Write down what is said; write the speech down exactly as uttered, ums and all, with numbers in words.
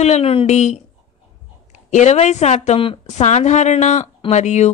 నుండి ఇరవై శాతం సాధారణ మరియు.